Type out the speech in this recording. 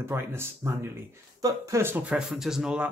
The brightness manually. But personal preferences and all that.